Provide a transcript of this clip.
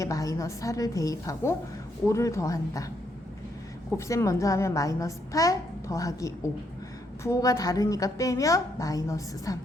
마이너스 4를 대입하고 5를 더한다. 곱셈 먼저 하면 마이너스 8 더하기 5. 부호가 다르니까 빼면 마이너스 3.